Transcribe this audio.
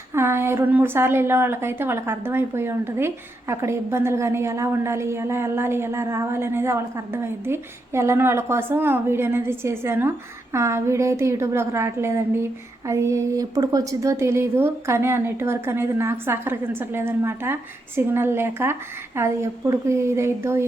2-3 సార్లు వెళ్ళే వాళ్ళకైతే వాళ్ళకి అర్థమైపోయి ఉంటుంది. అక్కడ ఇబ్బందులు కానీ ఎలా ఉండాలి, ఎలా వెళ్ళాలి, ఎలా రావాలి అనేది వాళ్ళకి అర్థమైద్ది. వెళ్ళని వాళ్ళ కోసం వీడియో అనేది చేశాను. వీడియో అయితే యూట్యూబ్లోకి రావట్లేదండి. అది ఎప్పటికి వచ్చిద్దో తెలీదు, కానీ ఆ నెట్వర్క్ అనేది నాకు సహకరించట్లేదు అనమాట. సిగ్నల్ లేక అది ఎప్పుడు ఇదైద్దో.